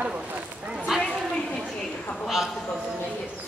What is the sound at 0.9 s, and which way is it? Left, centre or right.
Children playing, centre.